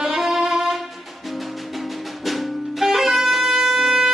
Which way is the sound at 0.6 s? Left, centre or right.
Centre.